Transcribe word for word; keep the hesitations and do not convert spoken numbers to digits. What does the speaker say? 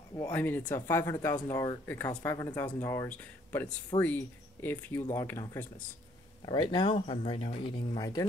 Well, I mean, it's a five hundred thousand dollar, it costs five hundred thousand dollars, but it's free if you log in on Christmas. Now, right now, I'm right now eating my dinner.